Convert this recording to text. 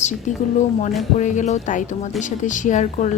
স্মৃতিগুলো মনে পড়ে গেল, তাই তোমাদের সাথে শেয়ার করলাম।